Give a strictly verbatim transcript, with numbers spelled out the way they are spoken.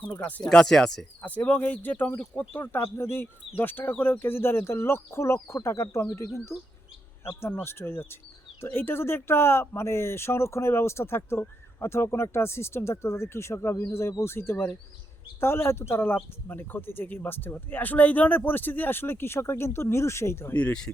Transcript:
এখনো গাছে আছে। গাছে আছে। আছে। এবং এই যে টমেটো কতটা আপনি যদি দশ টাকা করে কেজি ধরেন, তাহলে লক্ষ লক্ষ টাকার টমেটো কিন্তু আপনার নষ্ট হয়ে যাচ্ছে। তো এইটা যদি একটা মানে সংরক্ষণের ব্যবস্থা থাকতো অথবা কোনো একটা সিস্টেম থাকতো যাতে কৃষকরা বিভিন্ন জায়গায় পৌঁছতে পারে, তাহলে হয়তো তারা লাভ মানে ক্ষতি থেকে বাঁচতে পারত। আসলে এই ধরনের পরিস্থিতি আসলে কৃষকরা কিন্তু নিরুৎসাহিত হয়। নিরুৎসাহিত।